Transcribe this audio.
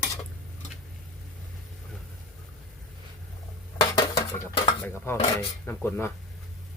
ใบกะเพราใส่น้ำกลนเนาะ